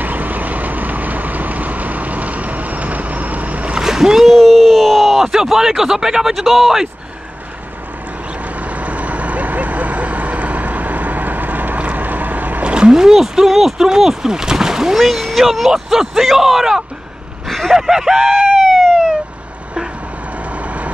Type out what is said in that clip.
Nossa, eu falei que eu só pegava de dois! Monstro, monstro, monstro! Minha Nossa Senhora!